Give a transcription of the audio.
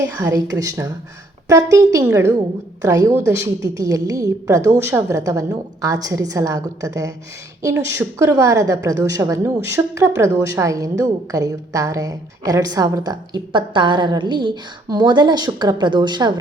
ಹರೇ ಕೃಷ್ಣ. ಪ್ರತಿ ತಿಂಗಳು ತ್ರಯೋದಶಿ ತಿಥಿಯಲ್ಲಿ ಪ್ರದೋಷ ವ್ರತವನ್ನು ಆಚರಿಸಲಾಗುತ್ತದೆ. ಇನ್ನು ಶುಕ್ರವಾರದ ಪ್ರದೋಷವನ್ನು ಶುಕ್ರ ಪ್ರದೋಷ ಎಂದು ಕರೆಯುತ್ತಾರೆ. 2026ರಲ್ಲಿ ಮೊದಲ ಶುಕ್ರ ಪ್ರದೋಷ.